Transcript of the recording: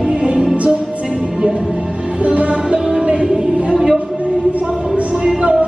慶祝夕陽，難道你有勇氣放灰？